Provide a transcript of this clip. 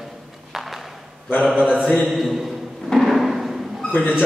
Barabara zetu kwenye.